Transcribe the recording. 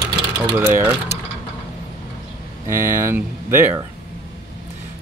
Over there and there.